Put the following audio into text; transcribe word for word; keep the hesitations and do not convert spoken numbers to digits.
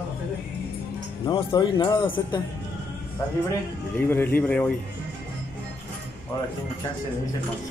No estoy nada, Z. ¿Está libre? Libre, libre hoy. Ahora tiene chance de irse con